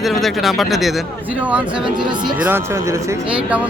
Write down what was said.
এদের মধ্যে একটা নাম্বারটা দিয়ে দেন। 01706 01706 8 double।